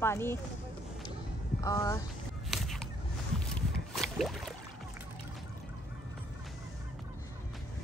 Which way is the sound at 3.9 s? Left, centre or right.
Centre.